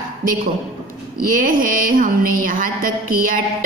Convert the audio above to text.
देखो ये है, हमने यहाँ तक किया।